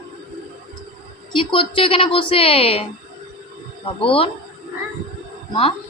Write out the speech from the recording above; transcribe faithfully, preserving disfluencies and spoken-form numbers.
কি করছো এখানে বসে বাবন? মা?